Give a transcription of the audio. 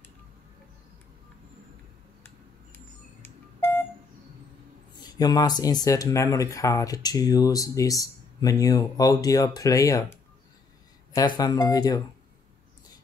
You must insert memory card to use this menu. Audio player, FM radio.